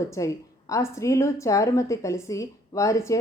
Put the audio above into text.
వచ్చాయి. ఆ స్త్రీలు చారుమతి కలిసి వారి చేత.